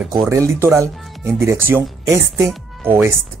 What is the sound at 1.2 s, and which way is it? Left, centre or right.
Speech, centre.